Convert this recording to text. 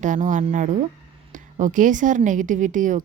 అన్నాడు. ఒకేసారి నెగిటివిటీ.